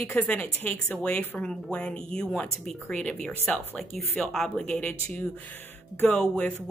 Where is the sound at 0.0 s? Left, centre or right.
Left; by 4.6 s centre.